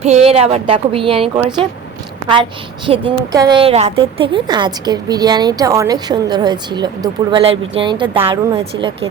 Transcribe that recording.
ফের আবার দেখো বিরিয়ানি করেছে। আর সেদিনকার রাতের থেকে না আজকের বিরিয়ানিটা অনেক সুন্দর হয়েছিল। দুপুরবেলার বিরিয়ানিটা দারুণ হয়েছিল খেতে।